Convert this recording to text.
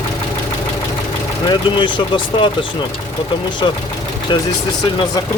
Ну, я думаю, що достаточно, потому що сейчас, если сильно закрутить,